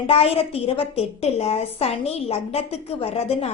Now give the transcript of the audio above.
2028 சனி லக்னத்துக்கு வர்றதுனால.